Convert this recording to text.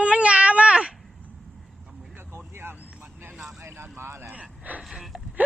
มันงามอ่ะ ก็เหมือนกับคนที่เอามันแนะนำไอ้นั่นมาแหละ